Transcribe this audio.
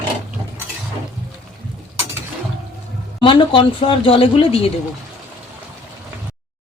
সামান্য কর্নফ্লাওয়ার জলে গুলে দিয়ে দেবো।